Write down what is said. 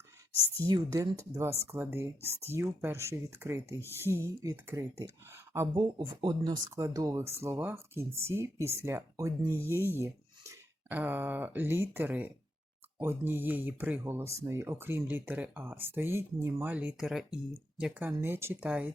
Student – два склади, stu перший відкритий, he відкритий. Або в односкладових словах в кінці після однієї літери, однієї приголосної, окрім літери А, стоїть німа літера І, яка не читається.